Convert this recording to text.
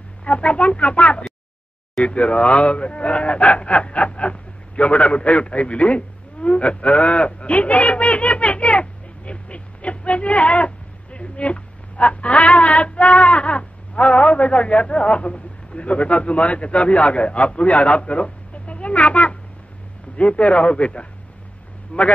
अब्बाजान आदाब। जीते रहो बेटा। क्यों बेटा, मिठाई उठाई मिली? आओ बेटा, तो बेटा तुम्हारे चचा भी आ गए, आपको भी आदाब करो। चचा आदाब। जीते रहो बेटा। मगर।